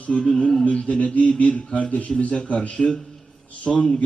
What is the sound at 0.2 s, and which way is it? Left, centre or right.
A man's voice, left.